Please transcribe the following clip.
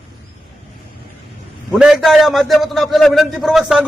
पुन्हा एकदा या माध्यमातून आपल्याला विनंतीपूर्वक सांगू.